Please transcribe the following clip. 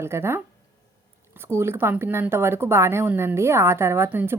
కదా. స్కూల్కి పంపినంత వరకు బాగానే ఉందండి. ఆ తర్వాత నుంచి.